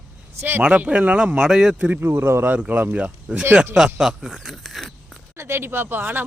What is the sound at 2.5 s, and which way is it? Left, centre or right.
Speech, right.